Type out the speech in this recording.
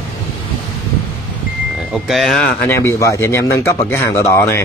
Ok ha, anh em bị vậy thì anh em nâng cấp vào cái hàng đỏ đỏ này.